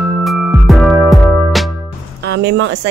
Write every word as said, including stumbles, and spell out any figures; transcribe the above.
Uh, memang.